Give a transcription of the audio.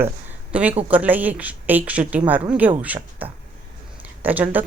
तुम्ही कुकरलाही एक एक शिट्टी मारून घेऊ शकता. त्याच्यानंतर.